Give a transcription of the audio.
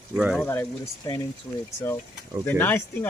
You know, that I would have spent into it. So the nice thing